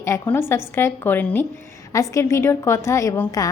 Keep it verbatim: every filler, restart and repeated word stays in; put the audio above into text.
এখনও সাবস্ক্রাইব করেননি, আজকের ভিডিওর কথা এবং কাজ।